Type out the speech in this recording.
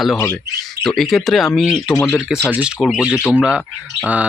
হবে। তো এক্ষেত্রে আমি তোমাদেরকে সাজেস্ট করব যে তোমরা